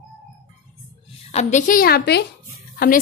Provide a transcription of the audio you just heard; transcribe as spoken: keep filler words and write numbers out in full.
अब देखिए यहाँ पे हमने।